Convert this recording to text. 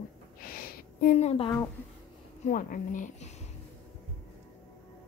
In about 1 more minute.